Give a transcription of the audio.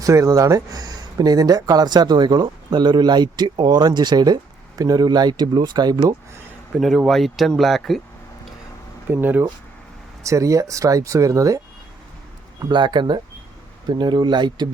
വരുന്നതാണ്. പിന്നെ ഇതിന്റെ കളർ ചാർട്ട് നോക്കിക്കോളൂ. നല്ലൊരു light orange shade, പിന്നെ ഒരു light blue, sky blue, പിന്നെ ഒരു white and black, പിന്നെ ഒരു ചെറിയ സ്ട്രൈപ്സ് വരുന്നത് ബ്ലാക്ക് ആൻഡ്, പിന്നെ ഒരു ലൈറ്റ്.